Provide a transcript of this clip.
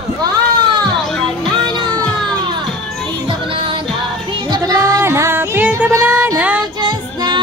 Wow! Banana! Peel the banana, peel the banana, peel the banana. Just now.